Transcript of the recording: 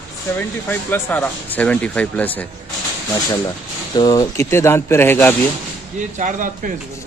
75 plus आ रहा। 75 plus है माशाल्लाह। तो कितने दांत पे रहेगा अब ये? ये 4 दांत पे है।